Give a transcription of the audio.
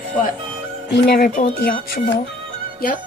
What? You never pulled the Ultra Ball. Yep.